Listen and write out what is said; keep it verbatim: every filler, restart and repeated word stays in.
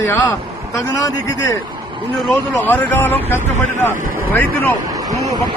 అయ్యా, తగునా నీకిది? ఇన్ని రోజులు ఆరుగాలం కష్టపడిన రైతును నువ్వు.